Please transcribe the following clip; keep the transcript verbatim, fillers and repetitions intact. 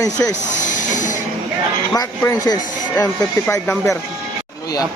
Princess. Mark Princess M fifty-five number. Luya.